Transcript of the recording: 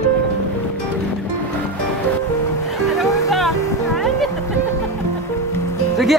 Sige.